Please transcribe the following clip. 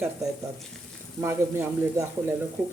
करता येतात. मागं मी आमलेट दाखवलेलं खूप.